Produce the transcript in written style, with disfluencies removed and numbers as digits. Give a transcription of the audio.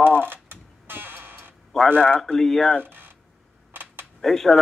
وعلى عقليات ليس.